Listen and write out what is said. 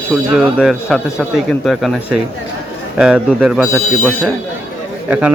সূর্যোদয়ের সাথে সাথেই কিন্তু এখানে সেই দুধের বাজারটি বসে। এখানে।